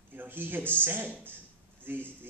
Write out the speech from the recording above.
You know, he had sent these.